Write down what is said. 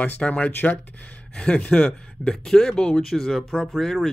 Last time I checked, the cable, which is a proprietary